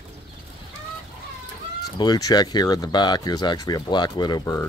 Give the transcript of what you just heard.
This blue check here in the back is actually a black widow bird.